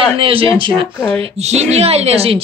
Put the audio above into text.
Гениальная женщина. Гениальная женщина.